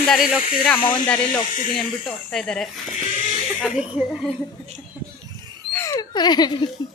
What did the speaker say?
ದಾರಿಲಿ ಹೋಗ್ತಿದ್ರೆ ಅಮ್ಮ ಒಂದು ದಾರಿಯಲ್ಲಿ ಹೋಗ್ತಿದ್ದೀನಿ ಅಂದ್ಬಿಟ್ಟು ಹೋಗ್ತಾ ಇದ್ದಾರೆ. ಅದಕ್ಕೆ.